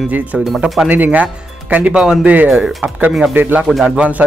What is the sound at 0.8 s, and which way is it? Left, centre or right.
Speech, right.